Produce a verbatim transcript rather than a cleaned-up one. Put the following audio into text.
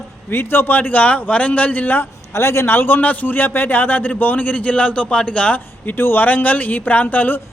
వీటితో పాటుగా వరంగల్ జిల్లా, అలాగే నల్గొండ, సూర్యాపేట, యాదాద్రి భువనగిరి జిల్లాలతో పాటుగా ఇటు వరంగల్ ఈ ప్రాంతాలు.